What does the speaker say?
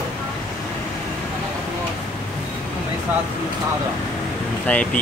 没杀是杀的。 Saya.